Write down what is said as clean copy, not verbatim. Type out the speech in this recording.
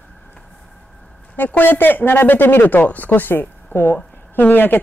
で、こうやって並べてみると少しこう日に焼け